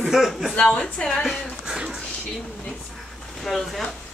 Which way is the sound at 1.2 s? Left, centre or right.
Centre.